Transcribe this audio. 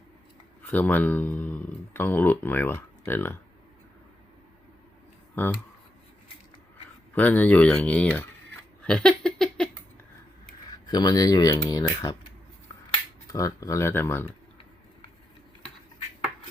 คือมันต้องหลุดไหมวะเดี๋ยวนะ ฮะ เพื่อนจะอยู่อย่างนี้เหรอ คือมันจะอยู่อย่างนี้นะครับ ก็แล้วแต่มัน